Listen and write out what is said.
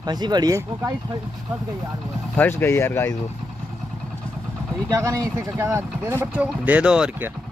फंसी पड़ी है। वो गाइस फंस गई यार, वो फंस गई यार गाइस वो। तो ये क्या करना है इसे, क्या दे दें बच्चों को? दे दो और क्या।